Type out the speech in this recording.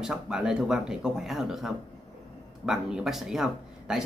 Sóc bà Lê Thu Vân thì có khỏe hơn được không? Bằng những bác sĩ không? Tại sao?